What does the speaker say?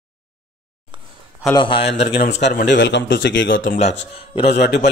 Hello hi అందరికీ నమస్కారం అండి. Welcome to CK Gowtham blogs. ఈరోజు వడ్డీపల్లి.